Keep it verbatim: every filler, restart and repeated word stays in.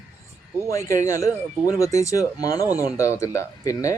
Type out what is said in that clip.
പൂവായി കഴിഞ്ഞാൽ പൂവിന് പ്രത്യേകിച്ച് മണമൊന്നും ഉണ്ടാകത്തില്ല. പിന്നെ.